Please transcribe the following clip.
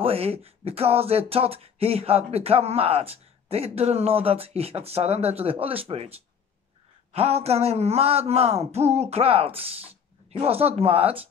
Away because they thought he had become mad. They didn't know that he had surrendered to the Holy Spirit. How can a madman pull crowds? He was not mad.